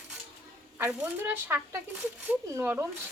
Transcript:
আর বন্ধুরা, শাকটা কিন্তু খুব নরম।